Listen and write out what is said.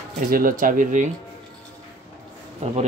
এই যে হলো চাবির রিং, তারপরে।